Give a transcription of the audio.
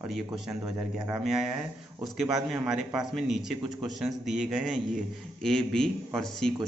और ये क्वेश्चन 2011 में आया है। उसके बाद में हमारे पास में नीचे कुछ क्वेश्चंस दिए गए हैं, ये ए, बी और सी।